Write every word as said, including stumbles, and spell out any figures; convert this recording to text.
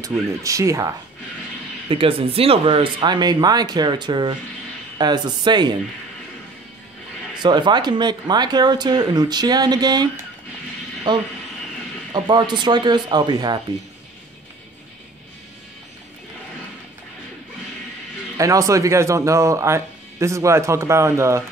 To an Uchiha. Because in Xenoverse, I made my character as a Saiyan. So if I can make my character an Uchiha in the game of, of Boruto Strikers, I'll be happy. And also, if you guys don't know, I this is what I talk about in the